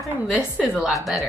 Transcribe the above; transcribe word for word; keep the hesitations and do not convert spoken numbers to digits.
I think this is a lot better.